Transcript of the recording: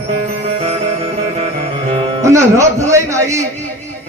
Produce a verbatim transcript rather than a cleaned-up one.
અને રથ લઈને આવી.